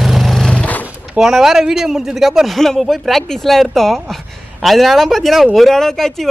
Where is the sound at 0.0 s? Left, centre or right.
Centre.